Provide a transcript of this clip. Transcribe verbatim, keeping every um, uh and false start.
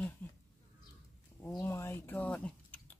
Oh my God.